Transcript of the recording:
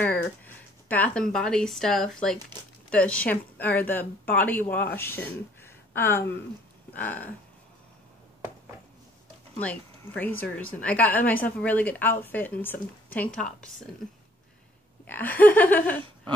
Or Bath and Body stuff, like the shampoo or the body wash and like razors, and I got myself a really good outfit and some tank tops and yeah.